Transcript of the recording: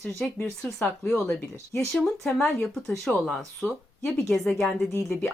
Bir sır saklıyor olabilir. Yaşamın temel yapı taşı olan su ya bir gezegende değil de bir